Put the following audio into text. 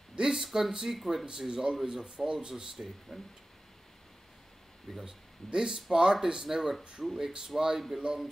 This consequence is always a false statement because this part is never true. XY belongs